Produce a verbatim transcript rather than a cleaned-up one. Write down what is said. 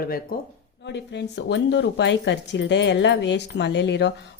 ನೋಡಿ ಫ್ರೆಂಡ್ಸ್, ಒಂದು ರೂಪಾಯಿ ಖರ್ಚಿಲ್ಲದೆ ಎಲ್ಲ ವೇಸ್ಟ್ ಮನೇಲಿರೋ.